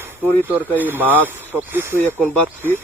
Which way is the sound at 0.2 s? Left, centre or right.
Right.